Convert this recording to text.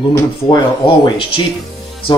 Aluminum foil always cheaper. So